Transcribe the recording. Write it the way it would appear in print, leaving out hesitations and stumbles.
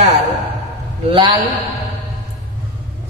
4 લાલ.